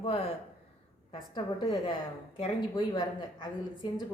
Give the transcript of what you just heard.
ரொம்ப கஷ்டப்பட்டு கிறங்கி போய் வருங்க. அதுகளுக்கு செஞ்சு.